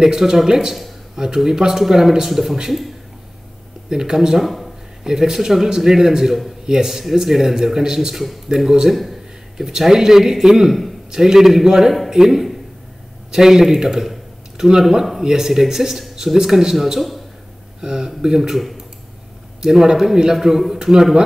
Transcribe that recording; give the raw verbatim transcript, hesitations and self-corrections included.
Extra chocolates are true. We pass two parameters to the function. Then it comes down. If extra chocolate is greater than zero, yes, it is greater than zero. Condition is true. Then goes in. If child I D in child I D rewarded in child I D tuple two oh one, yes, it exists. So this condition also uh, become true. Then what happened? We'll have to two oh one.